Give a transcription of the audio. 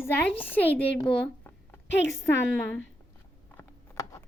Güzel bir şeydir bu. Pek sanmam.